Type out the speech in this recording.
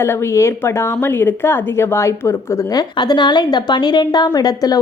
செலவு ஏற்படாமல் இருக்க அதிக வாய்ப்பு இருக்குதுங்க. அதனால இந்த 12ஆம் இடத்துல